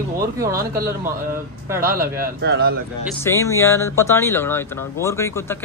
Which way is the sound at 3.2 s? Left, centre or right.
Centre.